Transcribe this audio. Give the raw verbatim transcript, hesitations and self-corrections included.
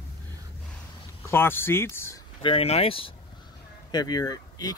Cloth seats, very nice. You have your E.